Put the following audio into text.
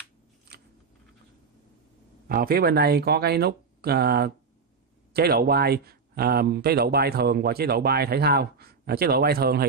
Ở phía bên đây có cái nút chế độ bay, chế độ bay thường và chế độ bay thể thao. Chế độ bay thường thì.